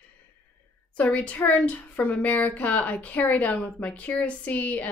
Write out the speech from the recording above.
So I returned from America. I carried on with my curacy.